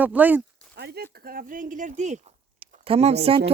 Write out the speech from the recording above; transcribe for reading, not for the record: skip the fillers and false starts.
Toplayın. Arife kahverengiler değil. Tamam sen.